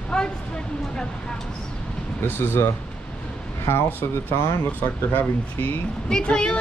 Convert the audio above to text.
Oh, I just talking more about the house. This is a house at the time. Looks like they're having tea. They tell you a